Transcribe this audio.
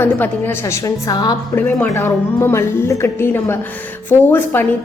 வந்து பார்த்திங்கன்னா சஷ்வந்த் சாப்பிடவே மாட்டான். ரொம்ப மல்லு கட்டி நம்ம ஃபோர்ஸ் பண்ணி.